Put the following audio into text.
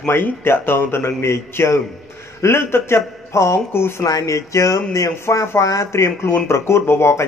ថ្មីតាក់ទងទៅនឹងនាយជើមលើកទឹកចិត្តផងគូស្នេហ៍នាយជើមនាងហ្វាហ្វាត្រៀមខ្លួនប្រកួតបវរក